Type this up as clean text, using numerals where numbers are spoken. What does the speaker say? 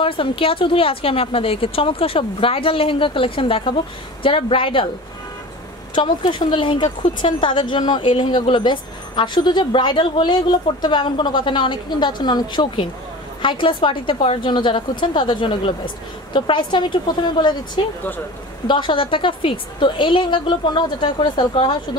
আমি কেয়া চৌধুরী। আজকে আমি আপনাদেরকে চমৎকার সব ব্রাইডাল লেহেঙ্গা কালেকশন দেখাবো। যারা ব্রাইডাল চমৎকার সুন্দর লেহেঙ্গা খুঁজছেন তাদের জন্য এই লেহেঙ্গাগুলো বেস্ট। আর শুধু যে ব্রাইডাল হলে এগুলো পড়তে হবে এমন কোনো কথা না, অনেকে কিন্তু আছেন অনেক শৌখিন, হাই ক্লাস পার্টিতে পরার জন্য যারা খুঁজছেন তাদের জন্য এগুলো বেস্ট। তো প্রাইসটা আমি একটু প্রথমে বলে দিচ্ছি, 10,000 টাকা ফিক্স। তো এই লেহেঙ্গাগুলো 15,000 টাকা করে সেল করা হয়। শুধু।